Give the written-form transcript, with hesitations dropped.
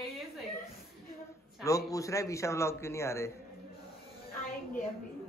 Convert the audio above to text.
लोग पूछ रहे हैं बीशा व्लॉग क्यों नहीं आ रहे? आएंगे अभी।